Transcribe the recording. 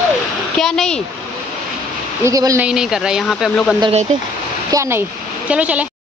क्या नहीं, ये केवल नहीं नहीं कर रहा है। यहाँ पे हम लोग अंदर गए थे, क्या नहीं, चलो चले।